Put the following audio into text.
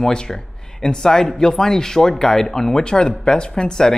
Moisture. Inside, you'll find a short guide on which are the best print settings.